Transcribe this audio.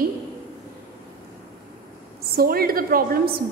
Solved the problems.